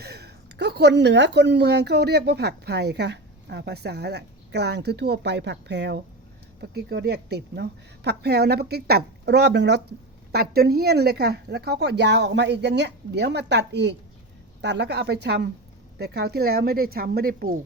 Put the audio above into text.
ก็คนเหนือคนเมืองเขาเรียกว่าผักไผ่ค่ะภาษากลางทั่วๆไปผักแพรว ป้ากิ๊กก็เรียกติดเนาะผักแพรวนะป้ากิ๊กตัดรอบหนึ่งแล้วตัดจนเหี้ยนเลยค่ะ แล้วเขาก็ยาวออกมาอีกอย่างเงี้ย เดี๋ยวมาตัดอีก ตัดแล้วก็เอาไปชำแต่คราวที่แล้วไม่ได้ชำไม่ได้ปลูก